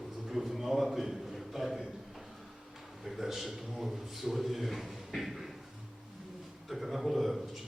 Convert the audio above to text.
Зателефонувати, пам'ятати і так далі. Тому сьогодні така нагода.